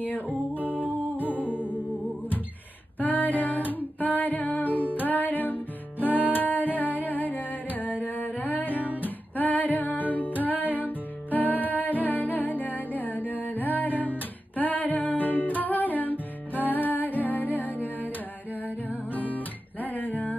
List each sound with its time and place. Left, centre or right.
0.5 s music: right
1.3 s music: left
3.0 s female singing: left
8.0 s music: left